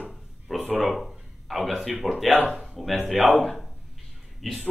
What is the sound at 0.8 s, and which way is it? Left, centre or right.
Speech, centre.